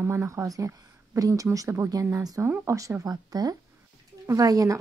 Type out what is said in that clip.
Mana hozir birinchi mushtlab bo'lgandan so'ng oshiryapti va yana.